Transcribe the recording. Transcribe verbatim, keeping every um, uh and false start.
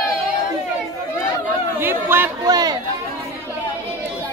Du point point.